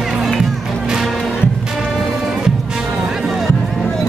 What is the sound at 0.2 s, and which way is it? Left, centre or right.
Music, centre.